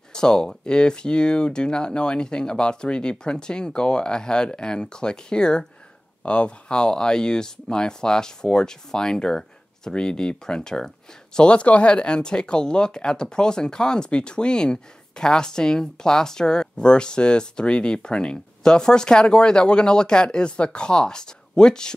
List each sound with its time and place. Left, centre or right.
0.1 s speech: centre